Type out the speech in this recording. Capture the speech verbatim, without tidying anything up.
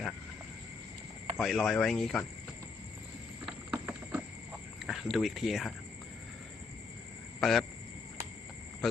ปล่อยลอยไว้อย่างนี้ก่อน อ่ะดูอีกทีฮะ เปิด